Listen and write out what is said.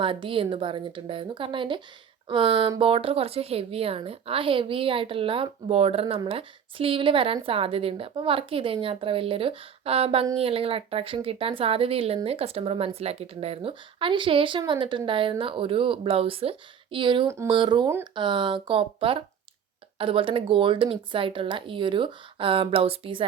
മതി എന്ന് പറഞ്ഞിട്ടുണ്ടായിരുന്നു. കാരണം അതിന്റെ ബോർഡർ കുറച്ച് ഹെവിയാണ്. ആ ഹെവി ആയിട്ടുള്ള ബോർഡർ നമ്മളെ സ്ലീവിൽ വരാൻ സാധ്യതയുണ്ട്. അപ്പോൾ വർക്ക് ചെയ്ത് കഴിഞ്ഞാൽ അത്ര വലിയൊരു ഭംഗി അല്ലെങ്കിൽ അട്രാക്ഷൻ കിട്ടാൻ സാധ്യതയില്ലെന്ന് കസ്റ്റമർ മനസ്സിലാക്കിയിട്ടുണ്ടായിരുന്നു. അതിന് ശേഷം വന്നിട്ടുണ്ടായിരുന്ന ഒരു ബ്ലൗസ് ഈ ഒരു മെറൂൺ കോപ്പർ അതുപോലെ തന്നെ ഗോൾഡ് മിക്സ് ആയിട്ടുള്ള ഈ ഒരു ബ്ലൗസ് പീസ്.